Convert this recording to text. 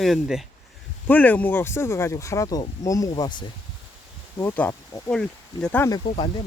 였는데 벌레가 먹어갖고 썩어가지고 하나도 못 먹어봤어요. 이것도 올 이제 다음에 보고 안 되면.